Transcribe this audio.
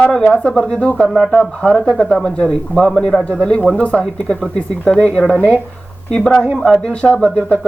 ವ್ಯಾಸ ಬರೆದಿದ್ದು ಕರ್ನಾಟಕ ಭಾರತ ಕಥಾಮಂಜರಿ. ಬಹಮನಿ ರಾಜ್ಯದಲ್ಲಿ ಒಂದು ಸಾಹಿತ್ಯಿಕ ಕೃತಿ ಸಿಗ್ತದೆ. ಎರಡನೇ ಇಬ್ರಾಹಿಂ ಆದಿಲ್ ಶಾ ಬರೆದಿರ್ತಕ್ಕಂಥ.